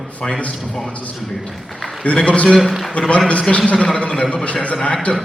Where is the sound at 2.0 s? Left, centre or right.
Left.